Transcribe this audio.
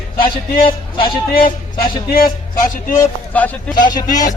630, 630, 630, 630, 630.